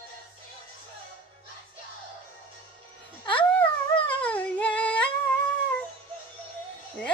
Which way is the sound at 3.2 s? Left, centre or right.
Left.